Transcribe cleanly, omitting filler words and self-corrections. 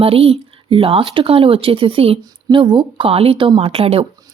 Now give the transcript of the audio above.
మరి last call వచ్చేసేసి నువ్వు కాళీతో మాట్లాడావు.